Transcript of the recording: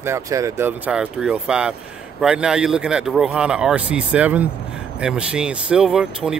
Snapchat at Dubs and Tires 305. Right now you're looking at the Rohana RC7 and Machine Silver, 20